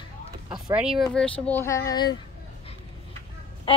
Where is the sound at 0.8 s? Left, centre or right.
Centre.